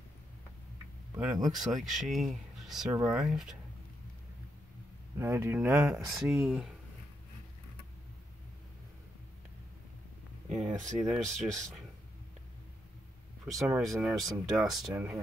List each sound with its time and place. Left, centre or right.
1.1 s speech: centre
5.2 s speech: centre
10.9 s speech: right
13.5 s speech: centre